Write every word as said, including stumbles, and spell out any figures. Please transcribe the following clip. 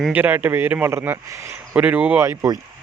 ഭയങ്കരമായിട്ട് വേരും വളർന്ന് ഒരു രൂപമായിപ്പോയി.